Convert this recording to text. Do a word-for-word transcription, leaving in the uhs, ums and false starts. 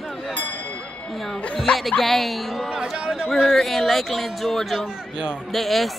You know, you at the game. We're here in Lakeland, Georgia. Yeah. They asked.